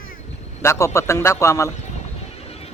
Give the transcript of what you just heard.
दाखवा पतंग, दाखवा आम्हाला.